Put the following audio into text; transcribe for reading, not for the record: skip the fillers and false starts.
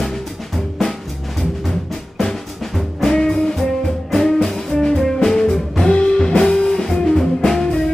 (no speech)